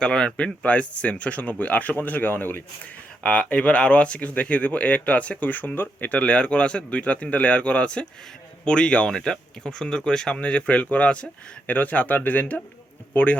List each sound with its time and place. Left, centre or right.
0.0 s speech: centre; by 2.6 s left
3.2 s speech: left
6.1 s speech: left
10.4 s speech: left